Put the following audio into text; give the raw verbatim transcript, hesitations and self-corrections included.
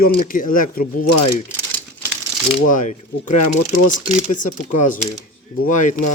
Підйомники електро бувають. Бувають. Окремо трос кріпиться, показую. Бувають на.